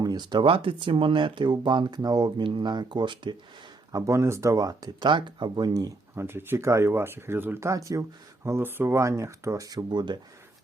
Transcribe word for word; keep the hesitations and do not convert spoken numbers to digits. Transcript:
Мені здавати ці монети у банк на обмін на кошти або не здавати, так або ні. Отже, чекаю ваших результатів голосування, хто що буде.